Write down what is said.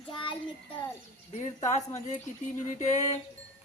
जाल मित्तल. 1.5 तास म्हणजे किती मिनिटे?